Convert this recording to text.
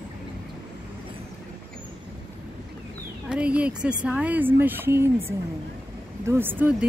अरे ये exercise machines हैं दोस्तों।